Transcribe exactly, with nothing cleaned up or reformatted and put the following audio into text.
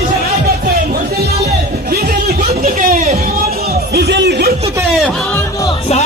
నాయకత్వం, విజిల్ గుర్తుకే, విజిల్ గుర్తుకే.